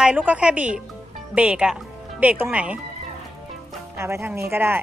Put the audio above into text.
ลูกก็แค่บีบเบรกอะเบรกตรงไหน ไปทางนี้ก็ได้